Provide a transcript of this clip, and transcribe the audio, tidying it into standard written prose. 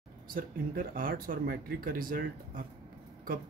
Sir, inter arts और matric का result आप कब